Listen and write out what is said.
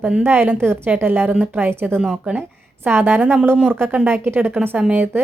അപ്പോൾ എന്തായാലും തീർച്ചയായിട്ടും എല്ലാവരും ഒന്ന് ട്രൈ ചെയ്ത് നോക്കണേ. സാധാരണ നമ്മൾ മുറുക്കൊക്കെ ഉണ്ടാക്കിയിട്ട് എടുക്കുന്ന സമയത്ത്